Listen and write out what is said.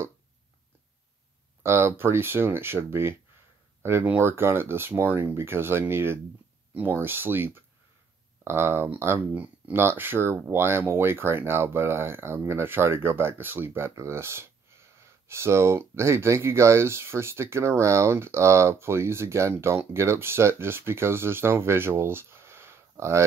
Pretty soon it should be. I didn't work on it this morning because I needed more sleep. I'm not sure why I'm awake right now, but I'm going to try to go back to sleep after this. So, hey, thank you guys for sticking around. Please, again, don't get upset just because there's no visuals. I